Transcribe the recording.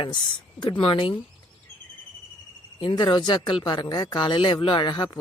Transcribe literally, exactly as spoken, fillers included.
Friends, good morning. இந்த ரோஜாக்கள் பாருங்க, காலையில் எவ்வளோ அழகாக.